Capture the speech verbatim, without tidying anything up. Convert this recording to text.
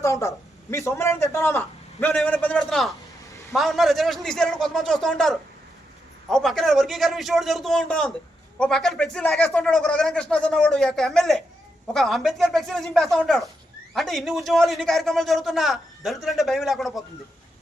ఉంటారు. మీ సొమ్ములను తింటున్నామా? మేము ఏమైనా ఇబ్బంది పెడుతున్నామా? మా ఉన్న రిజర్వేషన్ తీసేయాలని కొంతమంది చూస్తూ ఉంటారు. ఓ పక్కన వర్గీకరణ విషయం ఒకటి జరుగుతూ ఉంటుంది. ఓ పక్కన ఫ్లెక్సీ లాగేస్తూ ఉంటాడు ఒక రఘురామ కృష్ణరాజు అన్నవాడు, ఈ యొక్క ఎమ్మెల్యే ఒక అంబేద్కర్ ఫ్లెక్సీని చింపేస్తూ ఉంటాడు. అంటే ఇన్ని ఉద్యమాలు, ఇన్ని కార్యక్రమాలు జరుగుతున్నా దళితులంటే భయం లేకుండా పోతుంది.